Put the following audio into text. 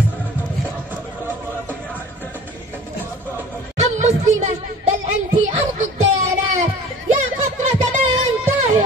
أم مسلمة، بل أنت أرض الديانات يا قطرة ماء طاهرة.